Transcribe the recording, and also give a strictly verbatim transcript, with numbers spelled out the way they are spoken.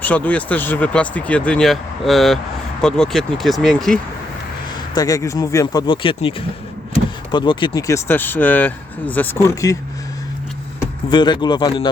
Przodu jest też żywy plastik, jedynie e, podłokietnik jest miękki. Tak jak już mówiłem, podłokietnik, podłokietnik jest też e, ze skórki, wyregulowany na